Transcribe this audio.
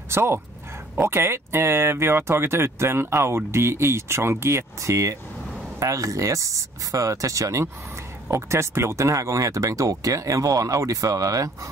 Så, okej. Vi har tagit ut en Audi e-tron GT RS för testkörning. Och testpiloten den här gången heter Bengt-Åke, en van Audi-förare.